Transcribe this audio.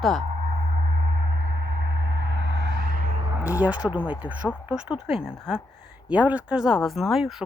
Так. І я що думаєте, хто ж тут винен, га? Я вже сказала, знаю, що.